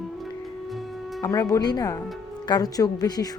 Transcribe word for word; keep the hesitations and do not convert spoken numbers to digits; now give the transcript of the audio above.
আমরা বলি না কারো চোখ বেশি।